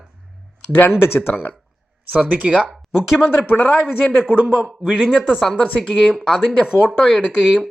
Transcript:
രണ്ട് ചിത്രങ്ങൾ ശ്രദ്ധിക്കുക. മുഖ്യമന്ത്രി പിണറായി വിജയന്റെ കുടുംബം വിഴിഞ്ഞത്ത് സന്ദർശിക്കുകയും അതിൻ്റെ ഫോട്ടോ എടുക്കുകയും